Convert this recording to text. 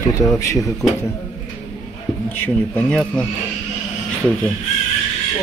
Это вообще какой-то... Ничего не понятно. Что это?